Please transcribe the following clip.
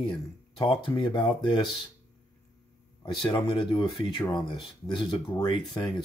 And talked to me about this. I said I'm going to do a feature on this. This is a great thing.